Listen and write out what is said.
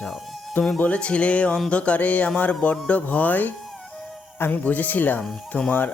তুমি বলেছিলে অন্ধকারে আমার বড্ড ভয়, আমি বুঝেছিলাম তোমার।